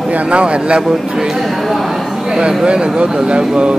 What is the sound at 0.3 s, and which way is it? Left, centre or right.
Speech, right.